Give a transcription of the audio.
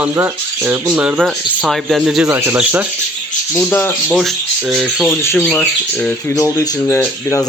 Anda bunları da sahiplendireceğiz arkadaşlar. Burada boş şov dişim var. Tüylü olduğu için ve biraz